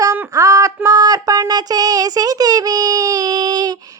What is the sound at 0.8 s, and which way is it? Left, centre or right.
Speech, right.